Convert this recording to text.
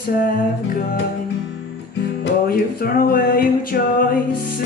Have gone. Oh, you've thrown away your choice.